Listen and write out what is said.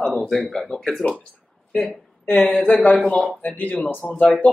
前回の結論でした。で、前回この利潤の存在と